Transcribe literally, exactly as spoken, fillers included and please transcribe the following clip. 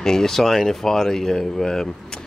And you're saying if I had your um,